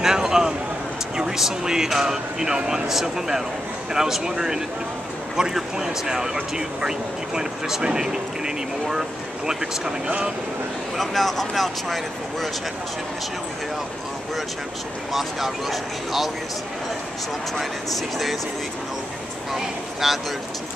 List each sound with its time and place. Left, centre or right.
0.0 s a sound: centre
1.1 s speech: centre
10.0 s speech: right
11.0 s speech: centre
15.1 s speech: centre
17.6 s speech: centre
19.5 s speech: centre